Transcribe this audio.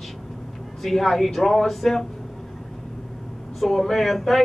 See how he draw himself? So a man think.